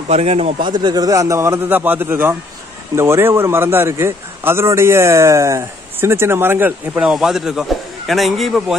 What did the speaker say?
பாருங்க, நம்ம பார்த்துட்டு இருக்கிறது அந்த மரத்தை தான் பார்த்துட்டு இருக்கோம். இந்த ஒரே ஒரு மரம் தான் இருக்கு. அதனுடைய சின்ன சின்ன மரங்கள் இப்ப நம்ம பார்த்துட்டு இருக்கோம். ஏன்னா இங்கேயும் இப்ப.